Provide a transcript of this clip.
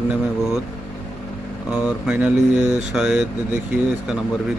में बहुत। और फाइनली ये शायद देखिए इसका नंबर भी।